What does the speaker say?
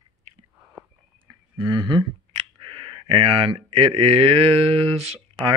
And it is, I